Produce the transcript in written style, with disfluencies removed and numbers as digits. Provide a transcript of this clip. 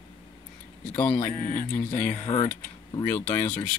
He's going like they heard real dinosaurs.